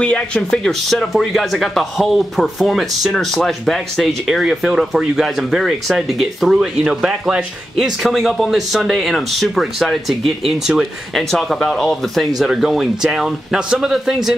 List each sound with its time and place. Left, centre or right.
0.0 s speech: centre
0.5 s speech: centre